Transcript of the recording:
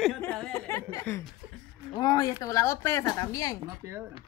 Uy, este volado pesa también. Una piedra.